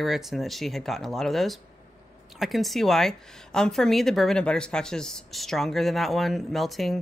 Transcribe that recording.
And that she had gotten a lot of those. I can see why. For me, the bourbon and butterscotch is stronger than that one melting.